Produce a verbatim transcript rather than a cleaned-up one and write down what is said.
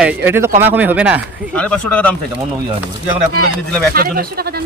এটা তো কমাকমি হবে না। সাড়ে পাঁচশো টাকা দাম চাইতাম, অন্য ইয়ে হয় না। তুই এখন এতগুলো জিনিস দিলাম একটার জন্য।